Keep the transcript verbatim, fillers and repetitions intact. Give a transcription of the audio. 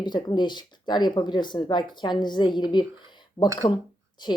Bir takım değişiklikler yapabilirsiniz. Belki kendinizle ilgili bir bakım şey.